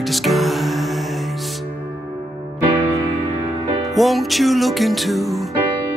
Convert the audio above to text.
Disguise. Won't you look into?